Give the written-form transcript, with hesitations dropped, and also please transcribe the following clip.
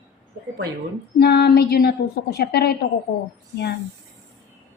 Kuko pa yun? Na medyo natusok ko siya. Pero ito kuko. Yan.